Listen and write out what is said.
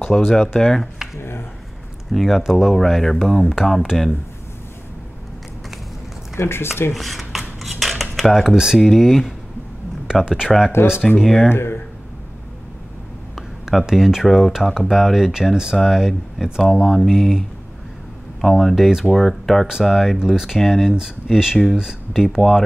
Closeout there. Yeah. And you got the Lowrider, boom, Compton. Interesting. Back of the CD, got the track listing That's cool right here. There. Got the intro, talk about it, genocide, it's all on me, all in a day's work, dark side, loose cannons, issues, deep water.